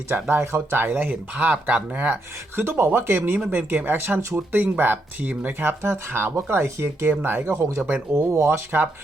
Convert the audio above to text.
จะได้เข้าใจและเห็นภาพกันนะฮะ คือต้องบอกว่าเกมนี้มันเป็นเกม action shooting แบบทีมนะครับ ถ้าถามว่าใกล้เคียงเกมไหนก็คงจะเป็น Overwatch ครับ